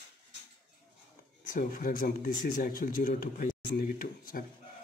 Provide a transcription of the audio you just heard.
So for example, this is actual 0 to pi is negative, sorry.